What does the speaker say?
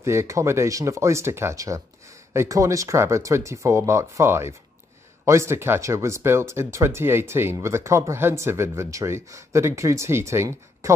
The accommodation of Oystercatcher, a Cornish Crabber 24 Mark V. Oystercatcher was built in 2018 with a comprehensive inventory that includes heating,